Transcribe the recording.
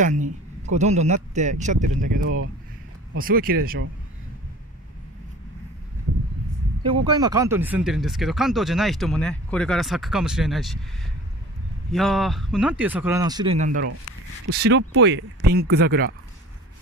にこうどんどんなってきちゃってるんだけど、すごい綺麗でしょ。で、僕は今関東に住んでるんですけど、関東じゃない人もね、これから咲くかもしれないし。いやー、なんていう桜の種類なんだろう。白っぽいピンク桜。